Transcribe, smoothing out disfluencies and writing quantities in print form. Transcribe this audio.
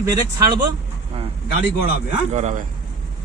Break ছাড়বো, হ্যাঁ, গাড়ি গড়াবে। হ্যাঁ, গড়াবে।